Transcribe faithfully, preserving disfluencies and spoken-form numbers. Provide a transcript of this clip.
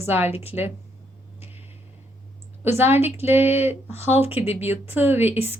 Özellikle. Özellikle halk edebiyatı ve eski